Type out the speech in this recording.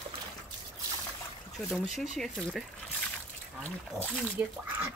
대추가 너무 싱싱해서 그래? 아니, 콩이 이게 꽉.